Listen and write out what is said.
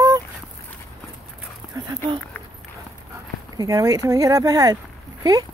You want that ball? You got to wait till we get up ahead. Okay?